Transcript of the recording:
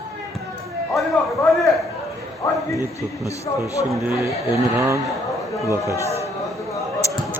Hadi bakayım hadi. Hadi git. İyi top Mesut'ta. Şimdi Emirhan uzaklaştı.